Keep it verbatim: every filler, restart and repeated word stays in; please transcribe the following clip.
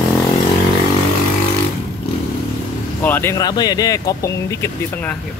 Kalau ada yang raba ya dia kopong dikit di tengah gitu.